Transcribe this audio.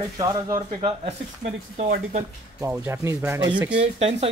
4000 रुपये का। एसिक्स में देख सकते हो article. Wow, Japanese brand. UK 10 size.